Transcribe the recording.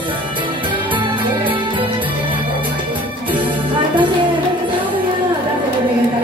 多謝多謝小朋友，多謝你哋嘅。